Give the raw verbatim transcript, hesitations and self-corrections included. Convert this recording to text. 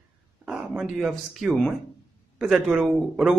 Ah, mwandi you have skill mwe. Peza ati olo olo.